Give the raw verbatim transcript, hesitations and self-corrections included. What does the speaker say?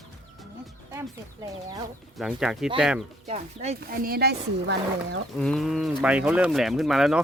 อันนี้แต้มเสร็จแล้ว หลังจากที่แต้ม จ้ะได้อันนี้ได้สี่วันแล้ว อืมใบเขาเริ่มแหลมขึ้นมาแล้วเนาะ